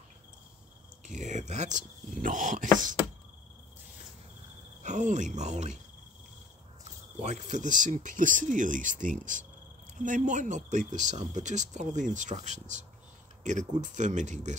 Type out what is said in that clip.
Yeah, that's nice. Holy moly. Like, for the simplicity of these things, and they might not be for some, but just follow the instructions. Get a good fermenting vessel.